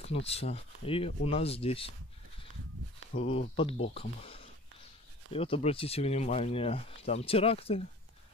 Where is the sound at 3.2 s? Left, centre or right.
Centre.